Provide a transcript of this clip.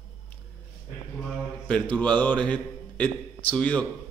Perturbadores. Perturbadores. He subido.